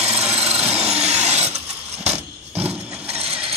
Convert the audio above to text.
(no speech)